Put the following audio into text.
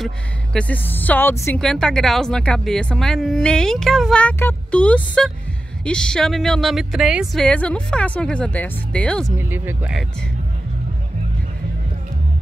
Com esse sol de 50 graus na cabeça. Mas nem que a vaca tussa e chame meu nome 3 vezes, eu não faço uma coisa dessa. Deus me livre e guarde.